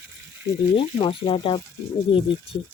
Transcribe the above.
দিয়ে মশলাটা দিয়ে দিচ্ছি।